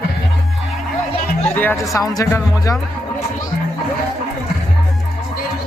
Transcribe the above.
এদিকে আছে sound centre Mozam.